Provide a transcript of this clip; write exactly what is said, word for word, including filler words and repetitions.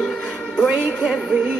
Break every.